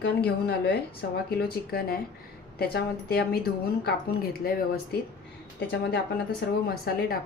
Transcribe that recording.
Chicken घेऊन आलो आहे, 1.25 किलो चिकन आहे. त्याच्यामध्ये ते आम्ही धुवून कापून घेतलं आहे व्यवस्थित. त्याच्यामध्ये आपण आता सर्व मसाले टाकू.